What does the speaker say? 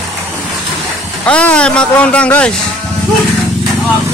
Ah, mak lontang, guys.